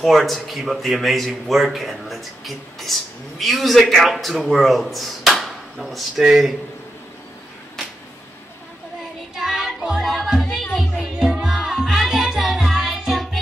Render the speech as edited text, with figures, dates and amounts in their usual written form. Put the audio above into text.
Keep up the amazing work and let's get this music out to the world. Namaste.